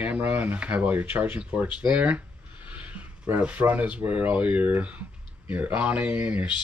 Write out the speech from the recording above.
Camera and have all your charging ports there. Right up front is where all your awning, your